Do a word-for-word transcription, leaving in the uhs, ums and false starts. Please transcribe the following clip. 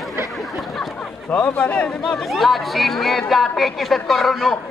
Co, pane, nemáte Stačí mě dát pět set korunu.